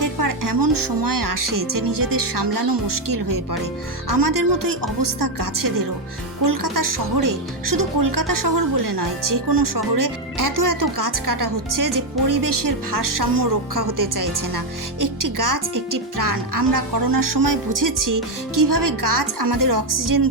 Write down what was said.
একবার এমন সময় আসে যে নিজেদের সামলানো মুশকিল হয়ে পড়ে। আমাদের মতোই অবস্থা গাছেদেরও। কলকাতা শহরে, শুধু কলকাতা শহর বলে নয়, যে কোনো শহরে এত এত গাছ কাটা হচ্ছে যে পরিবেশের ভারসাম্য রক্ষা হতে চাইছে না। একটি গাছ একটি প্রাণ। আমরা করোনার সময় বুঝেছি কিভাবে গাছ আমাদের অক্সিজেন।